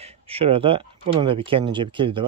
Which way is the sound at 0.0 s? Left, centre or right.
Centre.